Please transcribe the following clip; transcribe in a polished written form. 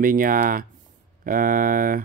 Mình.